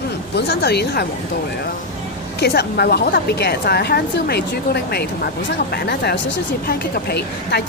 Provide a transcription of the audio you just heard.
本身就已經係王道嚟啦。其實唔係話好特別嘅，就係香蕉味、朱古力味，同埋本身個餅呢就有少少似 pancake 個皮，但係。